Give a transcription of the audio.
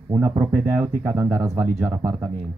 Una propedeutica ad andare a svaligiare appartamenti.